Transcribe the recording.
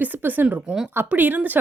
பிசு பிசுன்னு இருக்கும். அப்படி இருந்துச்சு.